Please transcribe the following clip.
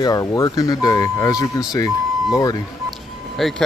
They are working today, as you can see. Lordy. Hey,